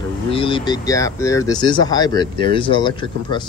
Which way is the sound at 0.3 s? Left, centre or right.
Centre.